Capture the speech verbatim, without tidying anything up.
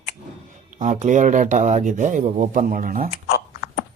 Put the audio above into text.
ಹಾಂ, clear data ಆಗಿದೆ. ಇವಾಗ ಓಪನ್ ಮಾಡೋಣ.